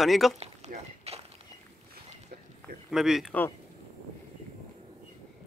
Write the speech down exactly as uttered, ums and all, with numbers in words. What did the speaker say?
An eagle? Yeah. Here. Maybe. Oh.